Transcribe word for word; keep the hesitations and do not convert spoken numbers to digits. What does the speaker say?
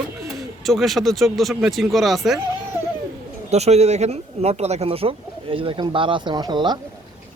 চোখের সাথে চোখ দর্শক ম্যাচিং করা আছে। দর্শক, এই যে দেখেন নটটা দেখেন দর্শক, এই যে দেখেন বার আছে মাশাল্লাহ।